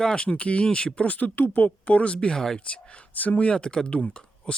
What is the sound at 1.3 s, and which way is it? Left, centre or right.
Speech, left.